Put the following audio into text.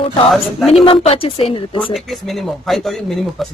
Tops minimum purchase ಏನಿರುತ್ತೆ sir? 20 piece minimum, 5,000 minimum.